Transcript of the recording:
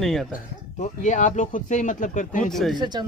नहीं आता है। तो ये आप लोग खुद से ही मतलब करते हैं? खुद से।